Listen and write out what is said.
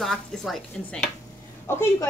Is like insane. Okay, you guys.